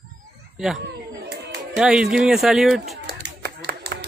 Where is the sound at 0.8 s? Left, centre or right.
Right.